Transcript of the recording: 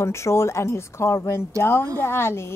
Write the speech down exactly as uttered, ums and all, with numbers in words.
Control and his car went down the alley.